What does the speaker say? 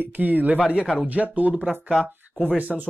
Que levaria, cara, o dia todo para ficar conversando sobre.